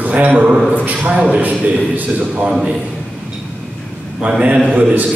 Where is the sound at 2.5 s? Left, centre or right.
Centre.